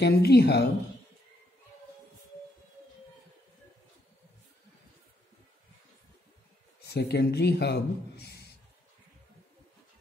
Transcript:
Secondary hub.